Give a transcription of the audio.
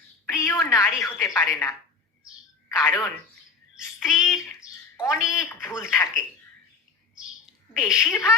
প্রিয় নারী হতে পারে না, কারণ স্ত্রীর অনেক ভুল থাকে। বেশিরভাগ।